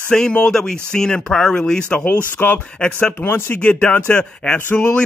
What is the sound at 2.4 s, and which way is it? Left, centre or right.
Speech, left.